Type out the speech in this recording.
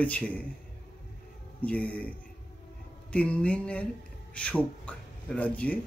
যে 3 দিনের শোক রাজ্যে।